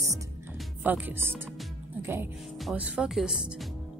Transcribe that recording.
Focused. Okay, I was focused.